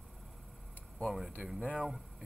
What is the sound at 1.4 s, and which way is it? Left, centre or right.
Speech, centre.